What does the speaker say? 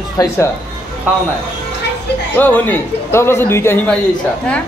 খাইছা? খাওঁ নাই। অ ভনী, তই বোলে দুই কাঁহী মাৰি আহিছা।